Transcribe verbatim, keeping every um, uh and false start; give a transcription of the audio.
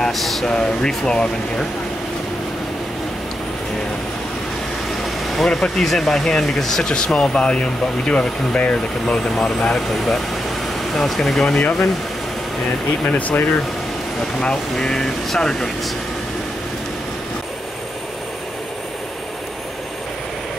Uh, reflow oven here. And we're gonna put these in by hand because it's such a small volume, but we do have a conveyor that can load them automatically. But now it's gonna go in the oven, and eight minutes later, they'll come out with solder joints.